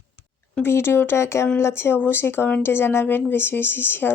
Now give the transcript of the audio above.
ভিডিওটা কেমন লাগছে অবশ্যই কমেন্টে জানাবেন, বেশি বেশি শেয়ার।